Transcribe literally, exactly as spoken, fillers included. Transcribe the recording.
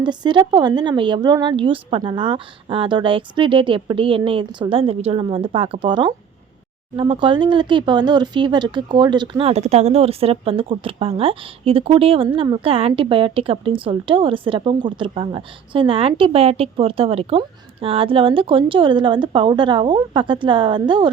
இந்த சிரப்பை வந்து நம்ம எவ்வளோ நாள் யூஸ் பண்ணலாம், அதோட எக்ஸ்பிரி டேட் எப்படி, என்ன ஏதுன்னு சொல்லி தான் இந்த வீடியோவில் நம்ம வந்து பார்க்க போகிறோம். நம்ம குழந்தைங்களுக்கு இப்போ வந்து ஒரு ஃபீவர் இருக்குது, கோல்டு இருக்குன்னா அதுக்கு தகுந்த ஒரு சிரப் வந்து கொடுத்துருப்பாங்க. இது கூடயே வந்து நம்மளுக்கு ஆன்டிபயோட்டிக் அப்படின்னு சொல்லிட்டு ஒரு சிரப்பும் கொடுத்துருப்பாங்க. ஸோ இந்த ஆன்டிபயோட்டிக் பொறுத்த வரைக்கும் அதில் வந்து கொஞ்சம் ஒரு இதில் வந்து பவுடராகவும் பக்கத்தில் வந்து ஒரு.